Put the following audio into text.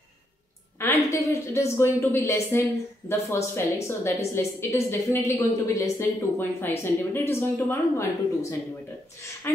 And if it is going to be less than the first phalanx, so that is less, it is definitely going to be less than 2.5 centimeter, it is going to be around 1 to 2 centimeter. And